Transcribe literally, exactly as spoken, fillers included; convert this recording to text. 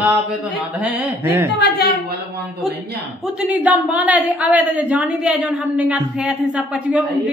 पे तो ना है। तो बच्चा बलवान तो नहीं है। उतनी दम बांधा जे अबे तो जे जानी दे जोन हम निंगा थे थे सब कछुए।